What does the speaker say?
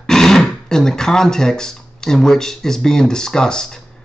and the context in which it's being discussed.